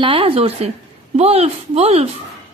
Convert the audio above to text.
चिल्लाया जोर से, वुल्फ वुल्फ।